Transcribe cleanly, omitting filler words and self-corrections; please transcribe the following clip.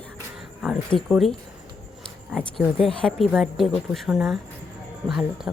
আরতি করি। আজকে ওদের হ্যাপি বার্থডে গোপুসোনা, ভালো থাকো।